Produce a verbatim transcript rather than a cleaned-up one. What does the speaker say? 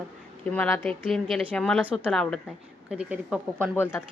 की मला ते क्लीन केल्याशिवाय मला स्वतःला आवडत नाही. कधी कधी पप्पू पण बोलतात.